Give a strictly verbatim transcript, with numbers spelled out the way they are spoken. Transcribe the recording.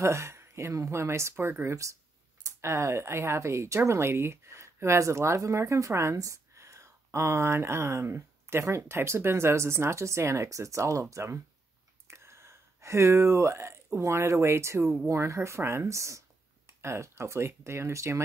In one of my support groups, uh, I have a German lady who has a lot of American friends on um, different types of benzos. It's not just Xanax, it's all of them. Who wanted a way to warn her friends. Uh, hopefully they understand my